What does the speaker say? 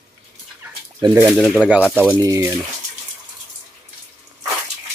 Ganda-ganda na talaga katawan ni ano.